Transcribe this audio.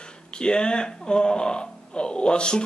Que é o assunto.